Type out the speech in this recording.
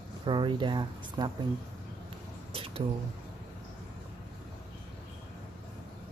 Florida snapping turtle.